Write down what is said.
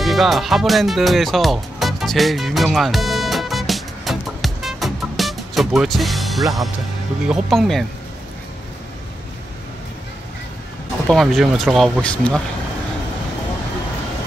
여기가 하버랜드에서 제일 유명한 저 뭐였지? 몰라. 아무튼 여기가 호빵맨 뮤지엄에 들어가 보겠습니다.